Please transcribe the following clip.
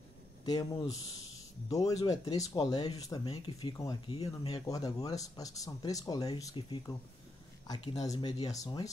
Temos dois ou é três colégios também que ficam aqui, eu não me recordo agora, parece que são três colégios que ficam aqui nas imediações.